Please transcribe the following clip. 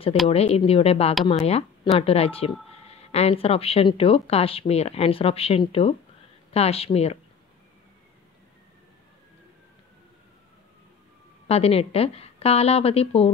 ോടെ ഇന്ത്യയുടെ ഭാഗമായ നാട്ടുരാജ്യം? Answer option 2 Kashmir. Answer option 2 Kashmir. 18. കാലാവധി.